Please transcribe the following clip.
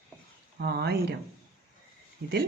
1000. ഇതിൽ.